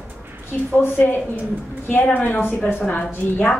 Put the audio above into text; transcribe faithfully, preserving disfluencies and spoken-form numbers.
Chi fosse il, chi erano i nostri personaggi.